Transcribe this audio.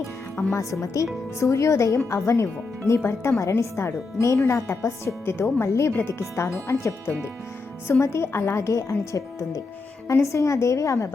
అమ్మా సుమతి, సూర్యోదయం అవ్వనివ్వు, నీ భర్త మరణిస్తాడు, నేను నా తపశ్శక్తితో మళ్ళీ బ్రతికిస్తాను అని చెప్తుంది. సుమతి అలాగే అని చెప్తుంది. అనసూయాదేవి ఆమె